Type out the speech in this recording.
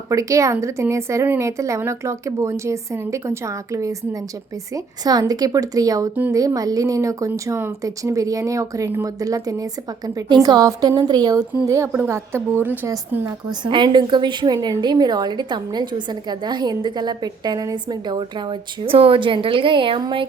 అప్పటికే అందరూ తినేసారు. నేనైతే 11 o'clockకి భోజనం చేస్తానండి, కొంచెం ఆకలి వేసిందని చెప్పేసి. సో అందుకే ఇప్పుడు 3 అవుతుంది. మళ్ళీ నేను కొంచెం తెచ్చిన బిర్యానీ ఒక 2 ముద్దల్లా తినేసి పక్కన పెట్టి, ఇంకా ఆఫ్టర్నూన్ 3 అవుతుంది. అప్పుడు అత్త బూరెలు చేస్తుంది నా కోసం. అండ్ ఇంకో విషయం ఏంటంటే, మీరు ఆల్రెడీ thumbnail చూసారు కదా, ఎందుకు అలా పెట్టాననేసి మీకు డౌట్ రావచ్చు. సో జనరల్గా ఏ అమ్మాయి